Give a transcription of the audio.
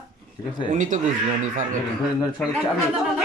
ঠিক আছে? উনি তো বুঝবে, উনি পারবে। ধরেন ধরেন ধরেন।